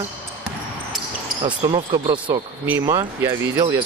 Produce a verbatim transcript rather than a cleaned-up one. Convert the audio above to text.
Остановка, бросок. Мимо. Я видел, я